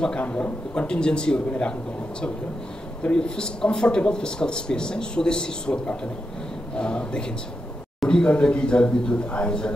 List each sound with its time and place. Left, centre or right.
0.2 s speech: left
3.0 s speech: centre